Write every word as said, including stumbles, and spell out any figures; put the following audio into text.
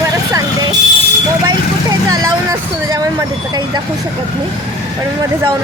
परत सांगते, मोबाईल कुठे अलाऊ नसतो, त्याच्यामुळे मध्ये तर काही दाखवू शकत नाही, पण मध्ये जाऊन.